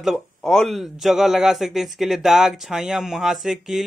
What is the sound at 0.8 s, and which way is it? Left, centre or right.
Speech, centre.